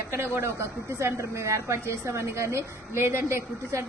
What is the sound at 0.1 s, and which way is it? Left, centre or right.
A woman's voice, right.